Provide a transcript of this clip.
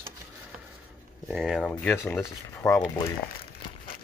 And I'm guessing this is probably